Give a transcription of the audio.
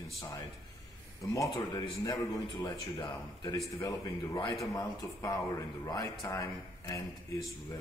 Inside. A motor that is never going to let you down, that is developing the right amount of power in the right time and is